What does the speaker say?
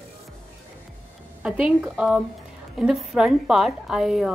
I think in the front part I